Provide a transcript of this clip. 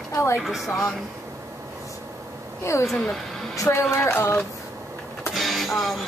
I like the song. It was in the trailer of